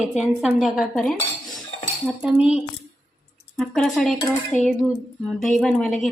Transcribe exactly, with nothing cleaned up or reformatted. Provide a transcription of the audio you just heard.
आणि संध्याकाळपर्यंत. आता मी अकरा साडे अकरा वाजता हे दूध दही बनवायला घेतलं.